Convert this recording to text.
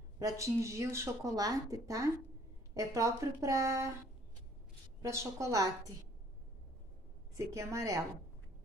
Pra tingir o chocolate, tá? É próprio pra chocolate. Esse aqui é amarelo.